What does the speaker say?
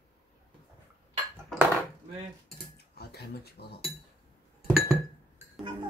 왜? 아, 잘못 집어서.